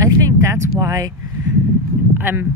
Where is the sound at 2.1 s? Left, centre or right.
Right.